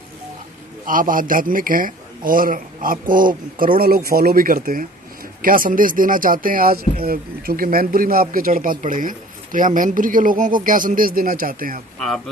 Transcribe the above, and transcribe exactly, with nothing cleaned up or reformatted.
आप आध्यात्मिक हैं और आपको करोड़ों लोग फॉलो भी करते हैं, क्या संदेश देना चाहते हैं आज? चूंकि मैनपुरी में आपके चरणपाद पड़े हैं, तो यहाँ मैनपुरी के लोगों को क्या संदेश देना चाहते हैं आप? आप?